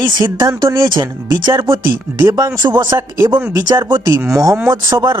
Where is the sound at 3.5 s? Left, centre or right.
Right.